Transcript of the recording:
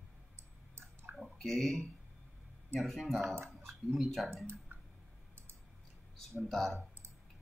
Oke, ini harusnya nggak segini chartnya. Sebentar.